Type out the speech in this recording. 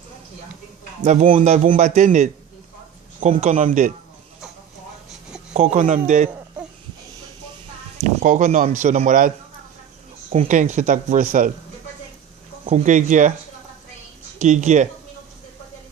Nós vamos bater nele. Como que é o nome dele? Qual que é o nome dele? Qual que é o nome do seu namorado? Com quem que você tá conversando? Com quem que é? Quem que é?